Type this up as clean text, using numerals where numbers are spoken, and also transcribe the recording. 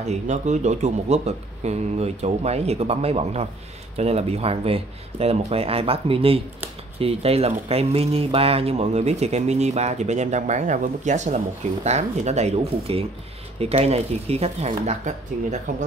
Thì nó cứ đổ chuông một lúc rồi người chủ máy thì cứ bấm máy bận thôi, cho nên là bị hoàn về. Đây là một cây iPad mini. Thì đây là một cây mini 3, như mọi người biết thì cây mini 3 thì bên em đang bán ra với mức giá sẽ là 1,8 triệu, thì nó đầy đủ phụ kiện. Thì cây này thì khi khách hàng đặt á, thì người ta không có.